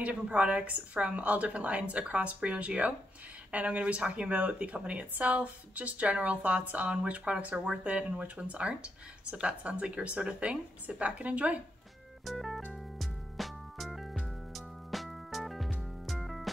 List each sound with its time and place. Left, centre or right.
0.0 s speech: right
12.3 s music: centre